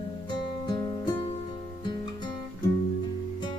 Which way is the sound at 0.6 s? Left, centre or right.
Centre.